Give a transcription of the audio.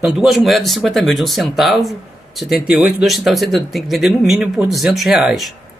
Então, duas moedas de 50 mil, de um centavo, 78, 2 centavos, 78. Tem que vender no mínimo por R$ 200.